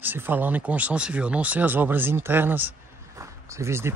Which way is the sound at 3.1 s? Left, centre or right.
Centre.